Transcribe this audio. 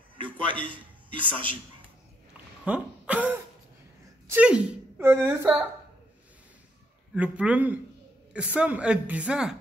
De quoi il s'agit? Hein? Ti, regardez ça. Le problème semble être bizarre.